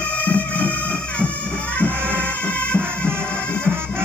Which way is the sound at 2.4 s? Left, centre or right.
Centre.